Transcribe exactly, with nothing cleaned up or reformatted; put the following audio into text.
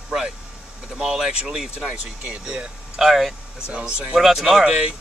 Right. But the mall asked you to leave tonight, so you can't do Yeah. All right. it. You know what I'm saying? What about It's another tomorrow? Day.